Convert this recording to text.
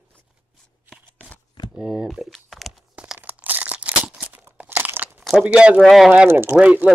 And base. Hope you guys are all having a great little